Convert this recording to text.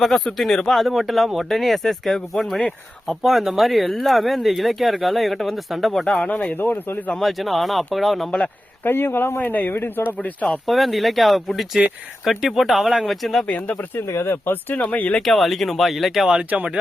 பக்கம் சுத்தி இருப்பா. அது மட்டும் இல்லாம உடனே எஸ்எஸ்கேவுக்கு போன் பண்ணி, அப்பா இந்த மாதிரி எல்லாமே இந்த இலக்கியா இருக்கால என்கிட்ட வந்து சண்டை போட்டா, ஆனா நான் ஏதோ ஒன்று சொல்லி சமாளிச்சேன்னா, ஆனா அப்ப கூட நம்மள கையும் களமா என்ன எவிடன்ஸோட பிடிச்சிட்டு அப்பவே அந்த இலக்கியாவை பிடிச்சி கட்டி போட்டு அவளை அங்க வச்சிருந்தா இப்ப எந்த பிரச்சனையும் இருக்காது. ஃபர்ஸ்ட் நம்ம இலக்கியாவை அழிக்கணும்பா, இலக்கியாவை அழிச்சா மட்டும்.